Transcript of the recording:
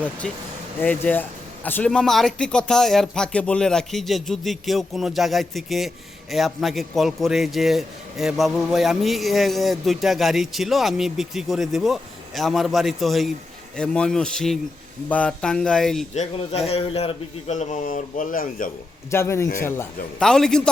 পাচ্ছি। এই যে আসলে মামা আরেকটি কথা এর ফাঁকে বলে রাখি যে যদি কেউ কোনো জায়গায় থেকে আপনাকে কল করে যে বাবুল ভাই আমি দুইটা গাড়ি ছিল আমি বিক্রি করে দেব, আমার বাড়ি তো হই ময়মনসিংহ বা টাঙ্গাইল, যে কোনো জায়গায় হইলে আর বিক্রি করলে মামা আমার বললে আমি যাবো। যাবেন ইনশাল্লাহ। যাবো। তাহলে কিন্তু।